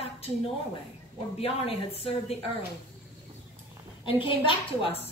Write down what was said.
Back to Norway, where Biarni had served the Earl, and came back to us